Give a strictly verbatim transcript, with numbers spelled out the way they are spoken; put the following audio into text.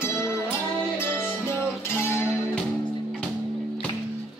Kaleidoscope eyes.